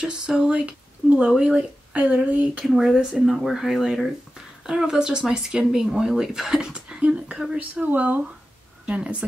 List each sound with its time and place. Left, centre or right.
0.0 s speech: centre
2.8 s speech: centre
7.5 s a woman's voice: right